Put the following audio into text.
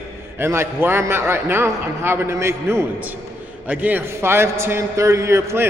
And like where I'm at right now, I'm having to make new ones. Again, 5, 10, 30-year plan.